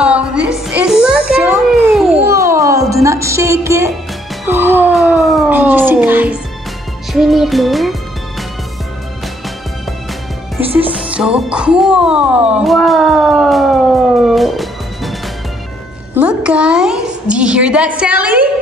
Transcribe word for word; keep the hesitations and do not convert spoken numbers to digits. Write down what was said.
This is Look so cool. Do not shake it. Whoa. And listen, guys. Should we need more? This is so cool. Whoa. Look, guys. Do you hear that, Sally?